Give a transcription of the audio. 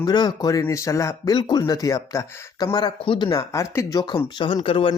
સંગ્રહખોરીની સલાહ બિલકુલ નથી આપતા. તમારા ખુદના આર્થિક જોખમ સહન કરવાની.